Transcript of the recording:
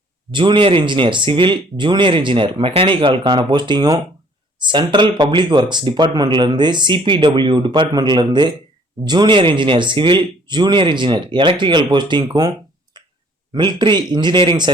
Junior engineer civil, junior engineer மெக்கானிக்கலுக்கான போஸ்டிங்கும், central public works டிபார்ட்மெண்ட்லேருந்து, CPW டிபார்ட்மெண்ட்லேருந்து junior engineer civil, junior engineer electrical போஸ்டிங்க்கும், military engineering.